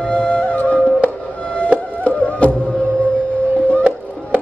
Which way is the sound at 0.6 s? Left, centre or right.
Left.